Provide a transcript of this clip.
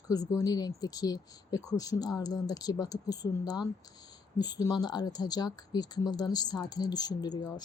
Kuzguni renkteki ve kurşun ağırlığındaki batı pusundan Müslümanı arıtacak bir kımıldanış saatini düşündürüyor.